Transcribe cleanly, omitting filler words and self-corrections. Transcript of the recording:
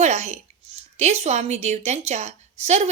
आहे. ते स्वामी देवतांच्या सर्व.